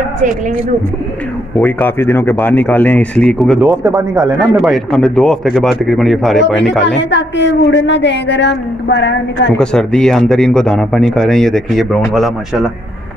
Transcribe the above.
सेक लेंगे धूप। वही काफ़ी दिनों के बाद निकाले हैं इसलिए, क्योंकि 2 हफ्ते बाद निकाले हैं ना हमने बाहर, हमने 2 हफ्ते के बाद तकरीबन ये सारे बाहर निकाले हैं ताकि उड़ ना दें अगर हम दोबारा निकालें, क्योंकि सर्दी है, अंदर ही इनको दाना पानी कर रहे हैं। ये देखें ये ब्राउन वाला माशाल्लाह।